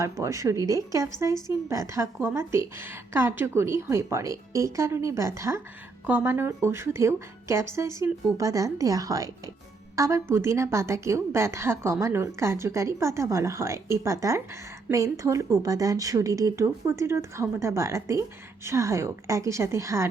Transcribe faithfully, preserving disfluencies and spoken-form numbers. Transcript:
পর শরীরে ক্যাপসাইসিন ব্যথা কমাতে কার্যকরী হয়ে পড়ে। এই কারণে ব্যথা কমানোর ওষুধেও ক্যাপসাইসিন উপাদান দেয়া হয়। আবার পুদিনা পাতাকেও ব্যথা কমানোর কার্যকারী পাতা বলা হয়। এ পাতার মেনথল উপাদান শরীরে রোগ প্রতিরোধ ক্ষমতা বাড়াতে সহায়ক। একই সাথে হাড়।